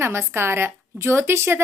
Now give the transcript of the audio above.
ನಮಸ್ಕಾರ. ಜ್ಯೋತಿಷ್ಯದ.